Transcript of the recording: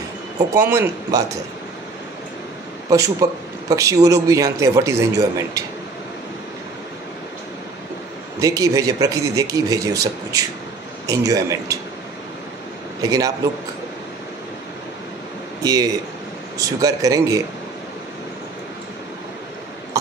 वो कॉमन बात है। पशु पक्षी वो लोग भी जानते हैं what is enjoyment. देखी भेजे प्रकृति, देखी भेजे वो सब कुछ एंजॉयमेंट। लेकिन आप लोग ये स्वीकार करेंगे।